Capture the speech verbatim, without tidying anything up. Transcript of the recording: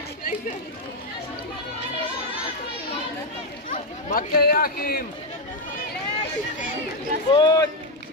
Makej, Jáchym! Pojď!